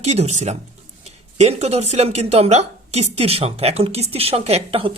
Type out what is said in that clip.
কি ধরছিলাম? এনকে ধরছিলাম কিন্তু আমরা কিস্তির সংখ্যা। এখন কিস্তির সংখ্যা একটা হতে